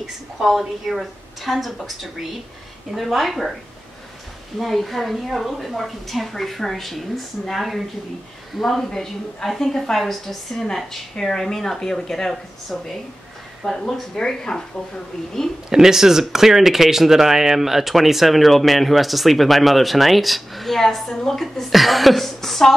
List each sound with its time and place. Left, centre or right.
0.0 s speech: centre
4.6 s a woman's voice: centre
15.7 s speech: centre